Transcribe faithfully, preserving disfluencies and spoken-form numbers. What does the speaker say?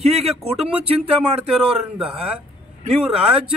ಹೀಗೆ ಕುಟುಂಬ ಚಿಂತೆ ಮಾಡ್ತಿರೋದ್ರಿಂದ ನೀವು ರಾಜ್ಯ.